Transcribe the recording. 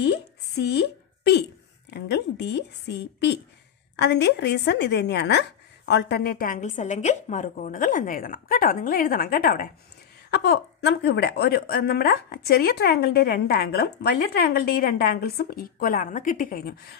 DCP, angle DCP. അതിന്റെ reason ഇത് തന്നെയാണ്, ഓൾട്ടർനേറ്റ് ആംഗിൾസ് അല്ലെങ്കിൽ മറുകോണുകൾ എന്ന് എഴുതണം കേട്ടോ, നിങ്ങൾ എഴുതണം കേട്ടോ അവിടെ. അപ്പോൾ നമുക്കിവിടെ ഒരു നമ്മുടെ ചെറിയ ട്രയാങ്കിളിന്റെ രണ്ട് ആംഗിളും വലിയ ട്രയാങ്കിളിന്റെ ഈ രണ്ട് ആംഗിൾസും ഈക്വൽ ആണെന്ന് കിട്ടിക്കഴിഞ്ഞു.